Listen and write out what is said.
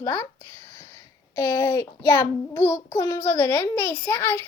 Yani bu konumuza dönelim. Neyse.